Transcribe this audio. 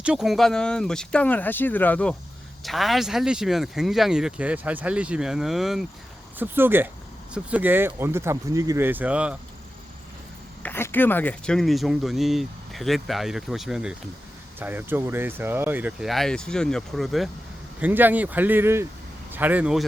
이쪽 공간은 뭐 식당을 하시더라도 잘 살리시면, 굉장히 이렇게 잘 살리시면은 숲속에 온 듯한 분위기로 해서 깔끔하게 정리정돈이 되겠다, 이렇게 보시면 되겠습니다. 자, 옆쪽으로 해서 이렇게 야외 수전 옆으로도 굉장히 관리를 잘 해 놓으셨.